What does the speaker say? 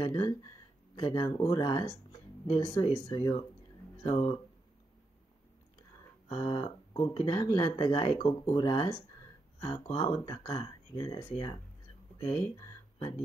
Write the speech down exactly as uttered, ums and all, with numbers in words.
Kanang oras 낼 수 있어요. So, uh, kung kinahanglan tagai kog oras, uh, kuhaon ta ka. Ingana siya. So, okay?